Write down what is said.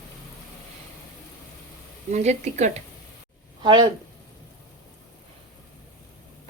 म्हणजे तिखट, हळद.